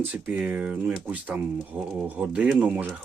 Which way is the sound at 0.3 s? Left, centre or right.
Right.